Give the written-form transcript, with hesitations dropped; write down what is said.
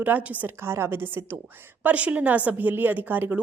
ರಾಜ್ಯ ಸರ್ಕಾರ ವಿಧಿಸಿತ್ತು. ಪರಿಶೀಲನಾ ಸಭೆಯಲ್ಲಿ ಅಧಿಕಾರಿಗಳು.